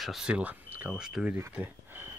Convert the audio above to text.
Sila, kao što vidite.